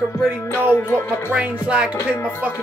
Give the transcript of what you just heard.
Already know what my brain's like. I pin my fucking.